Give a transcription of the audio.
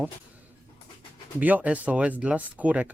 Bio SOS dla skórek.